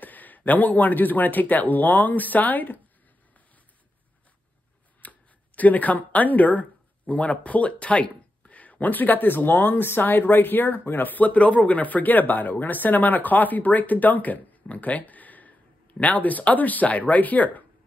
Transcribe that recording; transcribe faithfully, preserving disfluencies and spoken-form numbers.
Then what we wanna do is we wanna take that long side. It's gonna come under. We wanna pull it tight. Once we got this long side right here, we're gonna flip it over. We're gonna forget about it. We're gonna send them on a coffee break to Dunkin', okay? Now this other side right here.